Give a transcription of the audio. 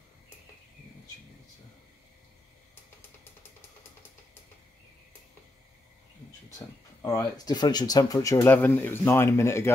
All right, it's differential temperature 11. It was 9 a minute ago.